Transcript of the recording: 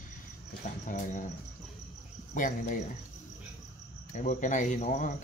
Tạm thời là beng lên đây đã. Cái này thì nó.